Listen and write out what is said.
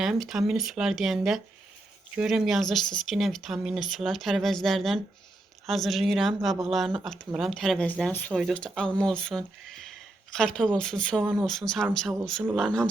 Vitaminli sular deyəndə görürəm yazırsınız ki, nə vitaminli sular. Tərəvəzlərdən hazırlayıram, qabıqlarını atmıram. Tərəvəzlərini soyduqca alma olsun, kartof olsun, soğan olsun, sarımsaq olsun, onların hamısı.